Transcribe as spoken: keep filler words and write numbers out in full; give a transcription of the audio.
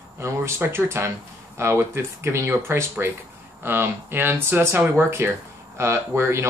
And we'll respect your time uh, with this, giving you a price break. Um, and so that's how we work here. Uh, where, you know,